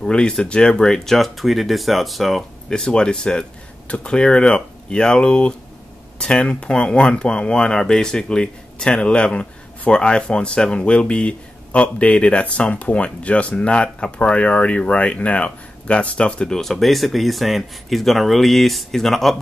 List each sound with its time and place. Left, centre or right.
0.0 s speech: centre
2.7 s speech: centre